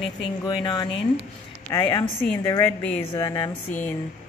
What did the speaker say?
Anything going on in? I am seeing the red basil and I'm seeing